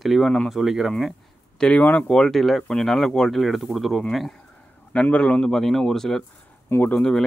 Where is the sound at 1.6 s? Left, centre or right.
Centre.